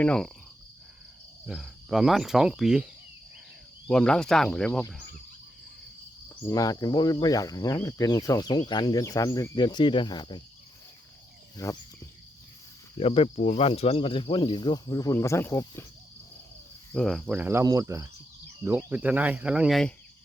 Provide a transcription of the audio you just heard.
พี่น้อง ประมาณ2 ปี รวมหลังสร้างหมดเลยบ่ มากันบ่อยากนะมันเป็นช่วงสงกรานต์เดือน3เดือน4เดือน5ไป ครับ เดี๋ยวไปปลูกบ้านสวนวัดพ้นอีกอยู่พุ่นมาทั้งครบ พุ่นน่ะละมุดอ่ะ ดกพิจารณากำลังไง